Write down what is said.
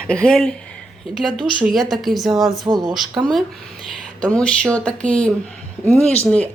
Гель для душу я таки взяла з волошками, тому що такий ніжний.